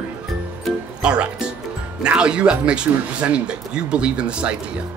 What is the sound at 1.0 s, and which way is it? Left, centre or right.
Speech, centre.